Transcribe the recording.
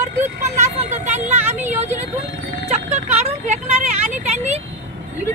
वरती उत्पन्न असेल तर त्यांना आम्ही योजनेतून चक्क काढून फेकणार आहे आणि त्यांनी.